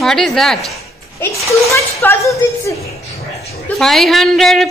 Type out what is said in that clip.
What is that? It's too much puzzles. It's 500.